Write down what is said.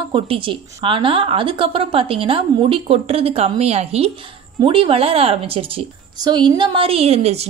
கொட்டிச்சு. ஆனால் அதுக்கப்புறம் பார்த்தீங்கன்னா முடி கொட்டுறது கம்மியாகி முடி வளர ஆரம்பிச்சிருச்சு. ஸோ இந்த மாதிரி இருந்துச்சு.